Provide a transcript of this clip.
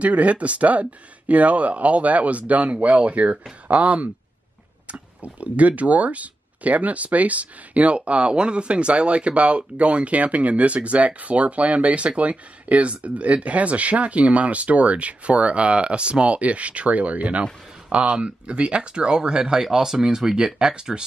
to hit the stud. You know, all that was done well here. Good drawers, cabinet space. You know, one of the things I like about going camping in this exact floor plan, basically, is it has a shocking amount of storage for a small-ish trailer, you know. The extra overhead height also means we get extra